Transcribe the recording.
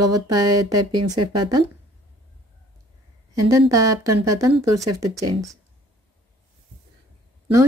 Followed by tapping save button, and then tap done button to save the change. Now